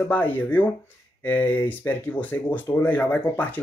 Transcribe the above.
Bahia, viu? Espero que você gostou, né? Já vai compartilhar.